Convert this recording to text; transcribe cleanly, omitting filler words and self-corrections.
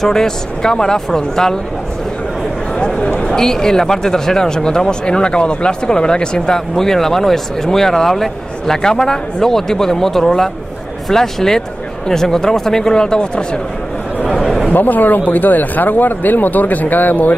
Sensores, cámara frontal y en la parte trasera nos encontramos en un acabado plástico, la verdad que sienta muy bien en la mano, es muy agradable. La cámara, logotipo de Motorola, flash LED y nos encontramos también con el altavoz trasero. Vamos a hablar un poquito del hardware, del motor que se encarga de mover.